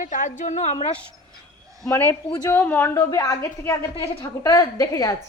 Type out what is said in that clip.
তার জন্য আমরা মানে পুজো মণ্ডপে আগে থেকে এসে ঠাকুরটা দেখে যাচ্ছি।